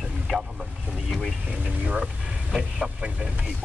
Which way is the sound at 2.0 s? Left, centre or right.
Centre.